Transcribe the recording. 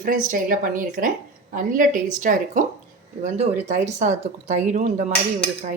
Different ஸ்டைலில் பண்ணியிருக்கிறேன். நல்ல டேஸ்ட்டாக இருக்கும். இது வந்து ஒரு தயிர் சாதத்துக்கு தயிரும் இந்த மாதிரி ஒரு ஃப்ரை.